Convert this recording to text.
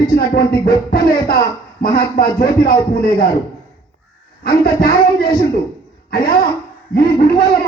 ఇచ్చినటువంటి గొప్ప నేత మహాత్మా జ్యోతిరావు పూలే గారు. అంత త్యాగం చేసిండు. అయ్యా, ఈ గుడి వల్ల.